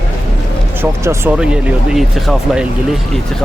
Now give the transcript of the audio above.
Çokça soru geliyordu itikafla ilgili. İtikaf.